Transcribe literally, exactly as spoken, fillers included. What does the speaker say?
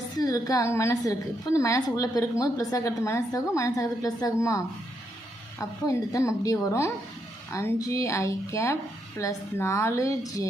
ப்ளஸில் இருக்குது, அங்கே மைனஸ் இருக்குது. இப்போ இந்த மைனஸ் உள்ளே பெருக்கும்போது ப்ளஸ் ஆகிறது மைனஸ் ஆகும், மைனஸ் ஆகிறது ப்ளஸ் ஆகுமா? அப்போது இந்த டேர்ம் அப்படியே வரும். அஞ்சு ஐ கேப் ப்ளஸ் நாலு ஜே.